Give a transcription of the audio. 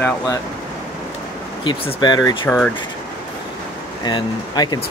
Outlet keeps this battery charged, and I can